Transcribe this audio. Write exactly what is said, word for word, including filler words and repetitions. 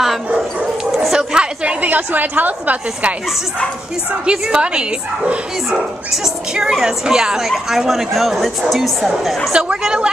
Um, so Pat, is there anything else you want to tell us about this guy? He's just, he's so He's cute. funny. He's, he's just curious. He's Yeah. like, I want to go. Let's do something. So we're gonna let.